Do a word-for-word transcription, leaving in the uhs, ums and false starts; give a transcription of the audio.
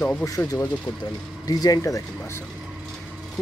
অবশ্যই যোগাযোগ করতে পারেন। ডিজাইনটা দেখেন মাশাআল্লাহ।